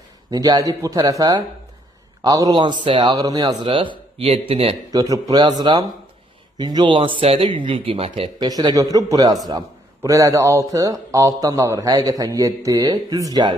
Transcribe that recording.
İndi gəldik bu tərəfə. Ağır olan hissəyə ağırını yazırıq. 7-ni götürüb buraya yazıram. Yüngül olan hissəyə də yüngül qiyməti. 5-i də götürüb buraya yazıram. Buraya elədi 6, 6-dan da ağır. Həqiqətən 7 düz gəldi.